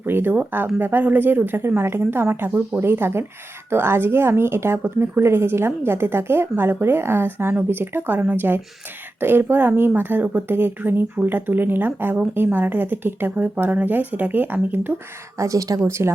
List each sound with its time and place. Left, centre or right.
0.0 s a woman's voice: right
15.4 s speech: right
15.8 s a woman's voice: right